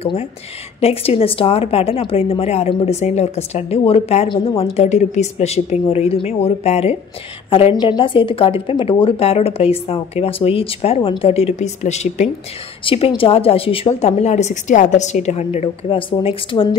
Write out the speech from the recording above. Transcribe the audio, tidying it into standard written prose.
Next இந்த star pattern, அப்புறம் இந்த மாதிரி அரும்பு டிசைனில் இருக்க ஸ்டட்டு. ஒரு பேர் வந்து 130 rupees plus shipping வரும். இதுவுமே ஒரு பேரு, நான் ரெண்டு ரெண்டாக சேர்த்து காட்டியிருப்பேன், பட் ஒரு பேரோட ப்ரைஸ் தான், ஓகேவா? So each pair 130 rupees plus shipping. Shipping charge as usual Tamil Nadu 60, other state 100, ஓகேவா? ஸோ நெக்ஸ்ட் வந்து.